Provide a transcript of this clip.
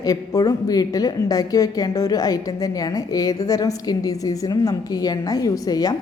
എപ്പോഴും വീട്ടിൽ ഉണ്ടാക്കി വെക്കേണ്ട ഒരു ഐറ്റം തന്നെയാണ്. ഏത് തരം സ്കിൻ ഡിസീസിനും നമുക്ക് ഈ എണ്ണ യൂസ് ചെയ്യാം.